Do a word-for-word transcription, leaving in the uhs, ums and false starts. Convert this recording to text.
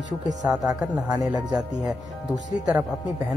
के साथ आकर नहाने लग जाती है। दूसरी तरफ अपनी बहन।